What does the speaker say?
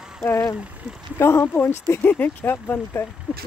कहाँ पहुँचते हैं, क्या बनता है।